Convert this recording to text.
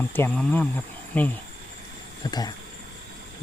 เตรียมงามๆครับนี่ แล้วก็